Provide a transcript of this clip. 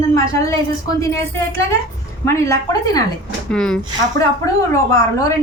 మసాలాలు వేసేసుకొని తినేస్తే ఎట్లాగా? మనం ఇలా కూడా తినాలి. అప్పుడు అప్పుడు వారంలో 2.